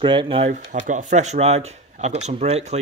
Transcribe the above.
Scrape now. I've got a fresh rag, I've got some brake cleaner.